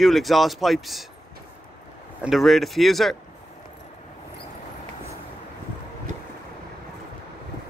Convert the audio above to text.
Dual exhaust pipes and the rear diffuser.